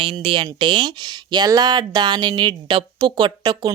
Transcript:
అయింది అంటే ఎలా దానిని డప్పు కొట్టకుండా.